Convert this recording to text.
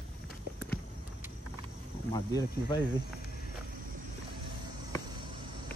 Madeira aqui vai ver.